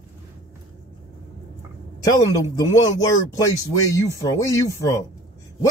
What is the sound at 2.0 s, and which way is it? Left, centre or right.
Speech, centre.